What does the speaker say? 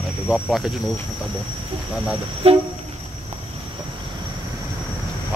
Aí pegou a placa de novo, tá bom. Não dá nada.